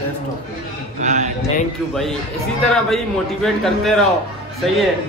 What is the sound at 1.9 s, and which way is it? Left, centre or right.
A man's voice, centre.